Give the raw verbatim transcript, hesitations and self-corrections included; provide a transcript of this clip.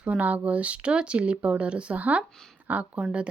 Spoon ಆಗುವಷ್ಟು chilli powder ಸಹ ಹಾಕ್ಕೊಂಡು.